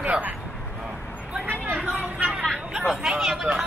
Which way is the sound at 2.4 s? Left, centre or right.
Centre.